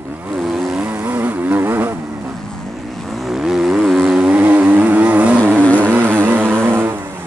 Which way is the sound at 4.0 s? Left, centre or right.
Right.